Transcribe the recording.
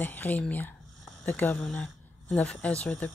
Nehemiah the governor, and of Ezra the